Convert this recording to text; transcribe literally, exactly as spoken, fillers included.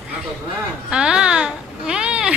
ఆ, ఆ.